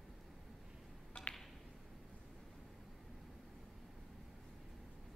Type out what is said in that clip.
(no speech)